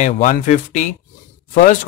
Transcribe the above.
150। First.